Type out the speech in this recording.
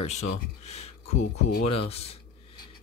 So cool, cool. What else?